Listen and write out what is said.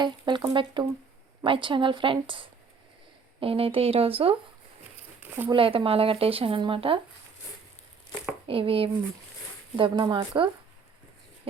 Welcome back to my channel friends. నేనైతే ఈరోజు పువ్వులు అయితే మాల కట్టేసాను అనమాట. ఇవి దబ్బనమాకు.